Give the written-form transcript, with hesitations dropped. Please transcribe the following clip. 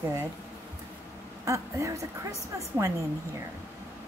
Good. There's a Christmas one in here.